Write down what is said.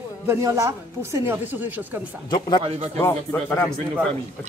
Venir là pour s'énerver sur des choses comme ça. Donc, on a... Allez vaquer à nos occupations, madame, nos familles.